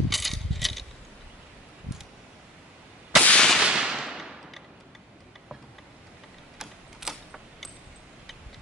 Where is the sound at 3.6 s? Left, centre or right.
Centre.